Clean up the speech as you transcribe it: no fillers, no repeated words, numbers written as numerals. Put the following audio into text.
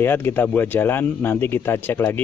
Lihat, kita buat jalan, nanti kita cek lagi.